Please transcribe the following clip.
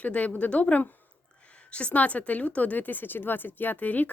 Людей буде добре. 16 лютого 2025 рік.